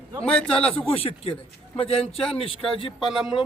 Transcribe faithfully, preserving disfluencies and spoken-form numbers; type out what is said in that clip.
मयत झालं असं घोषित केलं. म्हणजे यांच्या निष्काळजीपणामुळं.